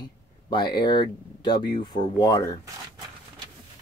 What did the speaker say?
by air, W for water.